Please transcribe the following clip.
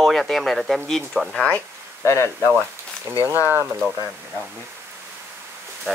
Nha, tem này là tem zin chuẩn Thái. Đây này, đâu rồi? Cái miếng mình lột ra để đâu không biết. Đây.